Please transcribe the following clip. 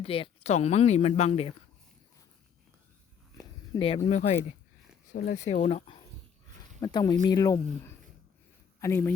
แดดส่องมั้งนี่มันบังแดด แดดมันไม่ค่อยโซลาร์เซลล์เนาะ มันต้องไม่มีลม อันนี้มัน